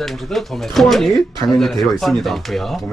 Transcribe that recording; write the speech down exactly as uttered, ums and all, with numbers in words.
전자레인지도 도메틱 포함이 당연히 되어 있습니다. 있고요.